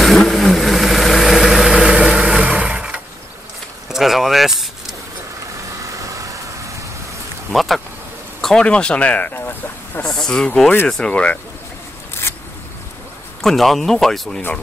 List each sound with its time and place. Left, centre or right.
0.3 s vehicle: centre
3.9 s a sound: centre
5.9 s vehicle: right
7.5 s speech: centre
8.4 s a sound: centre
8.6 s speech: centre
10.0 s speech: centre
12.1 s a sound: left
13.4 s speech: centre